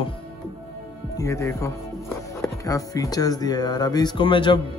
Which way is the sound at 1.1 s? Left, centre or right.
Centre.